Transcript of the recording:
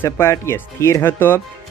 સપાટીએ સ્થિર હતો.